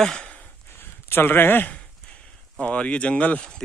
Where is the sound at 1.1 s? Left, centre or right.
Left.